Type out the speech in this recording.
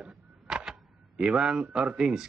Іван Ортинський.